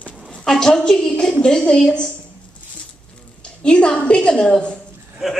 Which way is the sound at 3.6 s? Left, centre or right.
Centre.